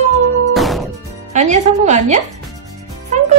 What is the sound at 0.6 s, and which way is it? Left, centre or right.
Music, centre.